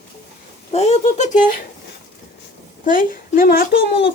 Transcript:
Та й ото таке. Та й нема того молока.